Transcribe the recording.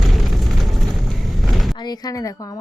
আর এখানে দেখো।